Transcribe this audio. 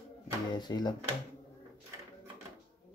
ये ऐसे ही लगता है।